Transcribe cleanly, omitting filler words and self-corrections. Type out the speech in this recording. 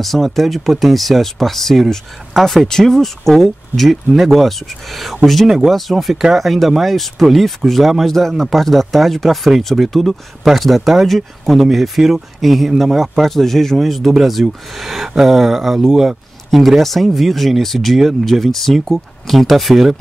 Até de potenciais parceiros afetivos ou de negócios. Os de negócios vão ficar ainda mais prolíficos lá, mais na parte da tarde para frente, sobretudo parte da tarde, quando eu me refiro na maior parte das regiões do Brasil. A Lua ingressa em Virgem nesse dia, no dia 25, quinta-feira.